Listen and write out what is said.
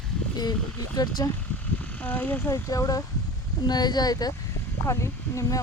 हे बघ, इकडच्या या साईडच्या एवढं नळ्या ज्या आहेत त्या खाली निम्म्या.